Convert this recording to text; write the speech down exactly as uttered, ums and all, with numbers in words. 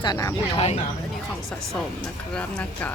จ่าน้ำอุทัยอันนี้ของสะสมนะครับหน้ากาก